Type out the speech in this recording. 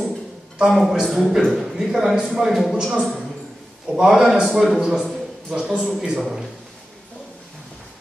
Tamo pristupili, nikada nisu imali mogućnost obavljanja svoje dužnosti za što su izabrani.